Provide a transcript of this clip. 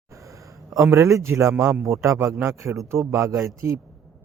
અમરેલી જિલ્લામાં મોટાભાગના ખેડૂતો બાગાયતી.